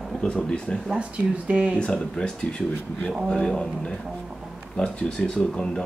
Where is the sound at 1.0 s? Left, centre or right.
Right.